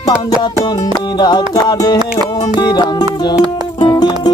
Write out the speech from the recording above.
পাঞ্জাতন নিরাকারে ও নিরঞ্জন।